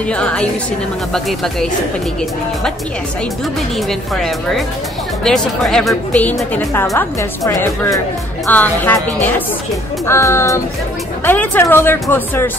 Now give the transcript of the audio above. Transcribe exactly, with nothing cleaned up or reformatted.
Nyo aayusin ang mga bagay-bagay sa paligid ninyo. But yes, I do believe in forever. There's a forever pain na tinatawag. There's forever um, happiness. Um, but it's a roller coaster.